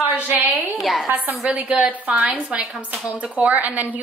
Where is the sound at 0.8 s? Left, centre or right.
Centre.